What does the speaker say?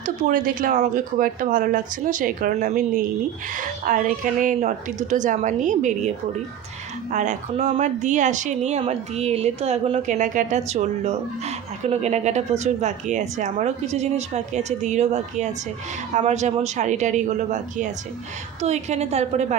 তো পরে দেখলাম আমাকে খুব একটা ভালো লাগছে না, সেই কারণে আমি নিইনি। আর এখানে নটটি দুটো জামা নিয়ে বেরিয়ে পড়ি। আর এখনও আমার দি আসেনি, আমার দি এলে তো এখনও কেনাকাটা চললো, এখনও কেনাকাটা প্রচুর বাকি আছে। আমারও কিছু জিনিস বাকি আছে, দিরও বাকি আছে, আমার যেমন শাড়ি টাড়িগুলো বাকি আছে। তো এখানে তারপরে।